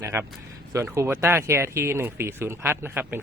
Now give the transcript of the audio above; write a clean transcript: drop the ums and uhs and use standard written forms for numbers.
นะครับ ส่วนคูโบต้า KRT 140 พัดนะครับเป็น